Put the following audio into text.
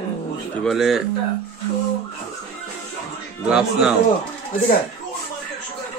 কি বলে, গ্লাভস নাও। এদিকে।